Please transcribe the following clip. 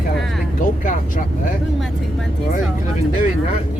Big go-kart track there. เพิ่งมาถึงวันที่ สอง Well, you could have been doing that.